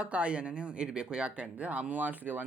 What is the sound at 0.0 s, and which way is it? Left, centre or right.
Speech, right.